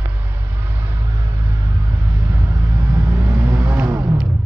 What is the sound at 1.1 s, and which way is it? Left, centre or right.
Music, right.